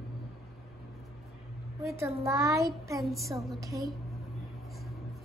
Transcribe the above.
With a light pencil, okay?